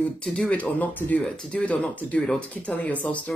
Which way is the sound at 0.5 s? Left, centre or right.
Left.